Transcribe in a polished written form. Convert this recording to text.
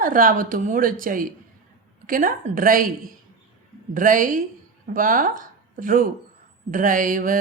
రావత్తు మూడు వచ్చాయి. ఓకేనా? డ్రై, డ్రై వా రు, డ్రైవర్.